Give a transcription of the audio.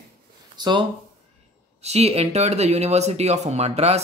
So she entered the University of Madras.